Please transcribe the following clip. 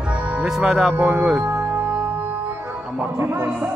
Vê se vai dar bom hoje. A moto.